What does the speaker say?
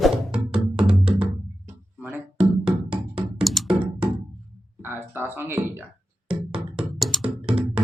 মানে আর তার সঙ্গে এইটা।